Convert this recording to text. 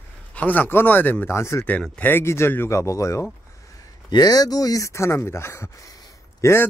항상 꺼놔야 됩니다. 안 쓸 때는. 대기전류가 먹어요. 얘도 이스타나입니다. 얘.